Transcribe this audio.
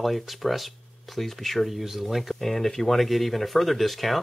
AliExpress, please be sure to use the link. And if you want to get even a further discount,